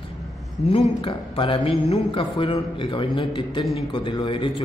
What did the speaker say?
Nunca, para mí, nunca fueron el gabinete técnico de los derechos.